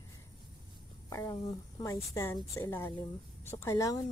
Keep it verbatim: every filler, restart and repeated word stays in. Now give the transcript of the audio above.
Parang may stand sa ilalim. So, kailangan